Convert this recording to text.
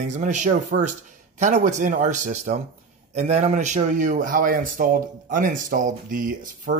I'm going to show first kind of what's in our system, and then I'm going to show you how I uninstalled the